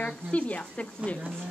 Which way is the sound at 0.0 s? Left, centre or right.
Left.